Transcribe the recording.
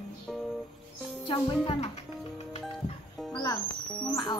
ចង់វិញសិនមកមកឡើងមកម៉ាក់។